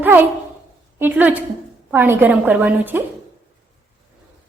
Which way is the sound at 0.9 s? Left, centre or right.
Centre.